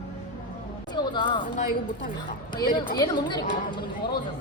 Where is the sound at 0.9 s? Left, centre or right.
Centre.